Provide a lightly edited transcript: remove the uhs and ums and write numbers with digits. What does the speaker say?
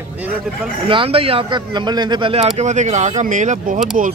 इमरान भाई, आपका नंबर लेने से पहले आपके पास एक राह का मेल है, बहुत बोल।